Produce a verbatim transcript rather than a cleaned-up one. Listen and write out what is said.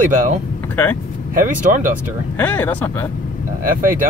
Bell. Okay. Heavy Storm Duster. Hey, that's not bad. Uh, F A.